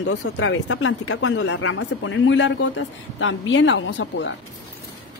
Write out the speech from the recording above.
Dos otra vez. Esta plantica cuando las ramas se ponen muy largotas también la vamos a podar.